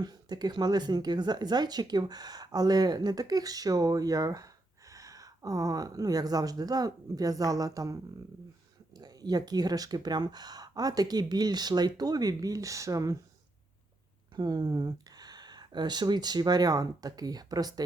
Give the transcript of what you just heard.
Таких малесеньких зайчиків, але не таких, що я, ну, як завжди, да, в'язала там, як іграшки прям, а такі більш лайтові, більш швидший варіант такий простий.